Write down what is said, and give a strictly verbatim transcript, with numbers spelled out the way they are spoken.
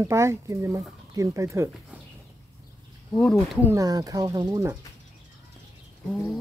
ไปกินจะมากินไปเถอะ โอ้ดูทุ่งนาเขาทางนู้นอ่ะ โอ้